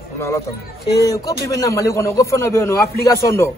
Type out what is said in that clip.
An bɛ Ala tanu. Ko bi bi in na Mali kɔnɔ, ko fɛn dɔ bɛ yen nɔ, application dɔ.